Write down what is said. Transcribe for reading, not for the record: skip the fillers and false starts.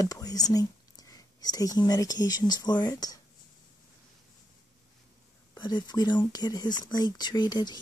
Poisoning. He's taking medications for it. But if we don't get his leg treated,